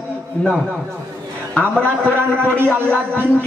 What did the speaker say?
না। আমরা কোরআন পড়ি আল্লাহর দিনকে।